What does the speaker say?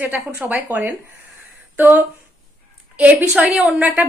যেটা এখন সবাই করেন। তো এই বিষয় নিয়ে অন্য একটা